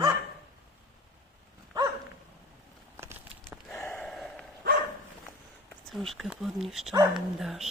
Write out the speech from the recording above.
Z troszkę podniszczonym daszkiem.